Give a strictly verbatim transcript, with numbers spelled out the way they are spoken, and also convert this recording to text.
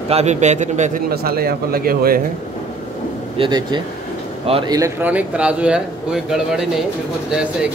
काफ़ी बेहतरीन बेहतरीन मसाले यहाँ पर लगे हुए हैं, ये देखिए। और इलेक्ट्रॉनिक तराजू है, कोई गड़बड़ी नहीं, बिल्कुल जैसे।